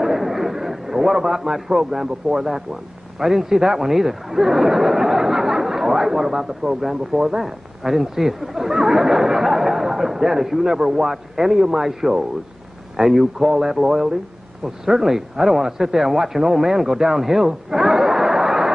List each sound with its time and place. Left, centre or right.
0.0 s a sound: centre
3.2 s speech: centre
14.6 s speech: centre